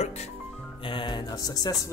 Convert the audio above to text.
And I've successfully